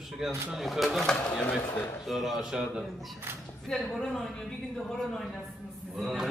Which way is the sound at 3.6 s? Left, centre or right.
Centre.